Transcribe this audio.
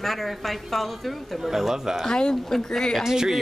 Matter if I follow through with them or not. I love that. I agree. It's true.